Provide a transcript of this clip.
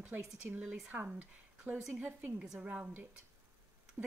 Placed it in Lily's hand, closing her fingers around it. The